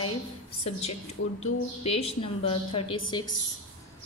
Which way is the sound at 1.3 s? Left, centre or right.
Left.